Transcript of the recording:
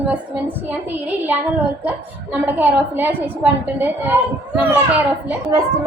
Investment ചെയ്യാൻ തീരെ ഇല്ല എന്നുള്ളവർക്ക് നമ്മുടെ കെയർ ഓഫിൽ ചേച്ചി പറഞ്ഞിട്ടുണ്ട്, നമ്മുടെ കെയർ ഓഫിൽ ഇൻവെസ്റ്റ്മെൻറ്റ്.